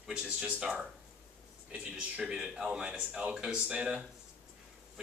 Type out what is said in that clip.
which is just our, if you distribute it, L minus L cos theta,